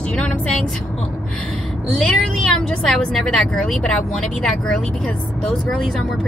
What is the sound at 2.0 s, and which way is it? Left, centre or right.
Speech, centre.